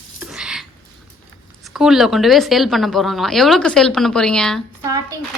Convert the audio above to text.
ஸ்கூலில் கொண்டு போய் சேல் பண்ண போகிறாங்களாம். எவ்வளோக்கு சேல் பண்ண போகிறீங்க? ஸ்டார்டிங்.